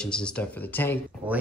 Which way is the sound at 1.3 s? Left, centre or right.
Centre.